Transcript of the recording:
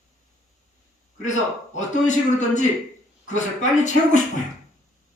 그래서 어떤 식으로든지 그것을 빨리 채우고 싶어요.